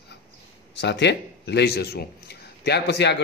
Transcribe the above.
સાથે લઈ જશું. ત્યાર પછી આગળ.